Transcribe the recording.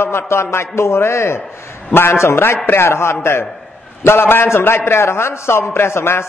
អត់ទាន់បាច់បួសទេ បានសម្រេចព្រះអរហន្តទៅ។ ដល់បានសម្រេចព្រះអរហន្ត សូមព្រះសម្មា